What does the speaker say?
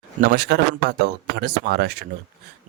नमस्कार, आपण पाहत आहोत धाडस महाराष्ट्र न्यूज.